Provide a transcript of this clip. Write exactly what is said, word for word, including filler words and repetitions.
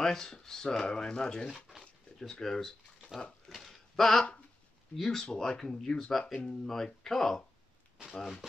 Right, so I imagine it just goes that. That, useful, I can use that in my car. Um,